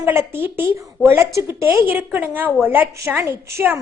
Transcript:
தீட்டி உழைச்சுக்கிட்டே இருக்கணுங்க. உழைச்சா நிச்சயம்.